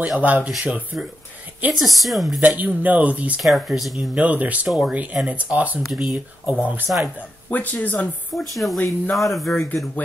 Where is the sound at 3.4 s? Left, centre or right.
Centre.